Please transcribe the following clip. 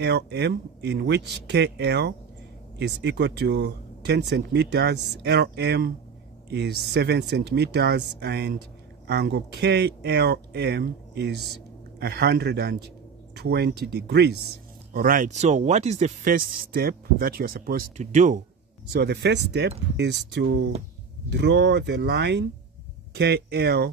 KLM, in which KL is equal to 10 centimeters, LM is 7 centimeters, and angle KLM is 120 degrees. Alright, so what is the first step that you are supposed to do? So the first step is to draw the line KL.